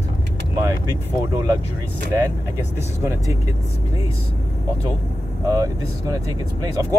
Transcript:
My big four-door luxury sedan. I guess this is going to take its place, Auto. This is going to take its place. Of course.